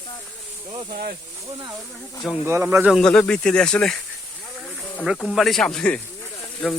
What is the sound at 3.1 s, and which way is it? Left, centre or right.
Speech, centre.